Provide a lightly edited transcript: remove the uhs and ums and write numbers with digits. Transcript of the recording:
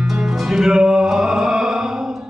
Тебя.